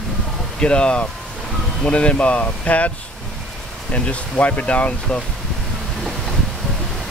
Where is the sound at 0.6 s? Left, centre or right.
Left.